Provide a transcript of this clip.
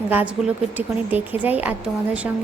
গাছগুলোকে একটুখানি দেখে যাই আর তোমাদের সঙ্গে।